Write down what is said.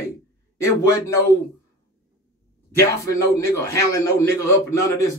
It wasn't no gaffling no nigga, handling no nigga up, none of this.